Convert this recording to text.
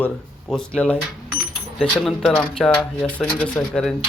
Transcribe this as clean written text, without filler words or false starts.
पोचलेला आहे. त्याच्यानंतर आमच्या या संघ सहकाऱ्यांची.